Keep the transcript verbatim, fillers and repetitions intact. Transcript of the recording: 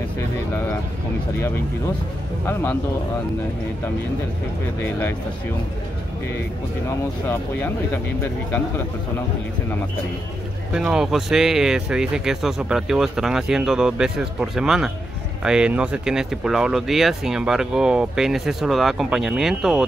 De la Comisaría veintidós, al mando eh, también del jefe de la estación. Eh, continuamos apoyando y también verificando que las personas utilicen la mascarilla. Bueno, José, eh, se dice que estos operativos estarán haciendo dos veces por semana. Eh, no se tiene estipulado los días, sin embargo, P N C solo da acompañamiento o